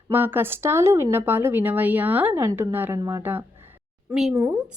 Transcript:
మా కష్టాలు విన్నపాలు వినవయ్యా అని అంటున్నారనమాట. మేము.